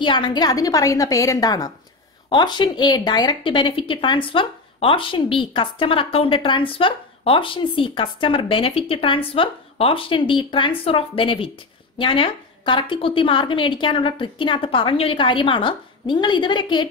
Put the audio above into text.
ആണെങ്കിൽ അതിന് പറയുന്ന പേരെന്താണ്? Option A direct benefit transfer, option B customer account transfer, option C customer benefit transfer, option D transfer of benefit. ഞാൻ കറക്കിക്കുത്തി mark മേടിക്കാനുള്ള ട്രിക്കിനകത്ത് പറഞ്ഞൊരു കാര്യമാണ്. നിങ്ങൾ ഇതുവരെ കേട്ട്.